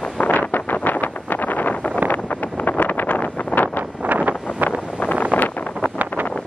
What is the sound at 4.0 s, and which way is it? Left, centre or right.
Wind, right.